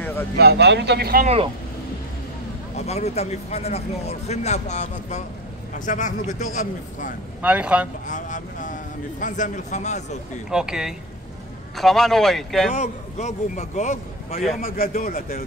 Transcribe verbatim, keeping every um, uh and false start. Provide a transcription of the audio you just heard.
רגיל. ועברנו את המבחן או לא? עברנו את המבחן, אנחנו הולכים לה... כבר... עכשיו אנחנו בתוך המבחן. מה המבחן? המבחן זה המלחמה הזאת. אוקיי. מלחמה נוראית, כן? גוג, גוג ומגוג ביום הגדול, אתה יודע.